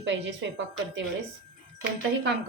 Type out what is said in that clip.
पाहिजे स्वयंपाक करते वेळेस, कोणतंही काम.